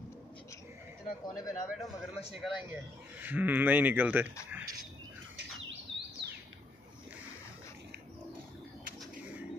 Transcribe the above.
इतना कोने पे ना बैठो, मगरमच्छ निकल आएंगे। नहीं निकलते।